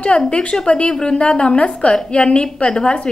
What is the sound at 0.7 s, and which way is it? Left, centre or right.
A woman's voice, left.